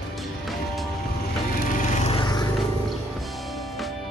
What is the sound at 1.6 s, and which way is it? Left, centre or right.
Vehicle, left.